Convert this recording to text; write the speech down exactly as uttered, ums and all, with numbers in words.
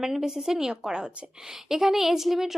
Permanent বেসিসে নিয়োগ করা হচ্ছে। এখানে এজ লিমিট।